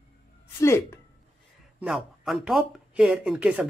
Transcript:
Sleep. Now on top here, in case of